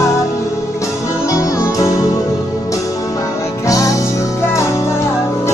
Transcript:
Malaikat juga tahu.